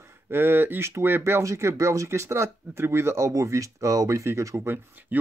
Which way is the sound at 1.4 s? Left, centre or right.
Right.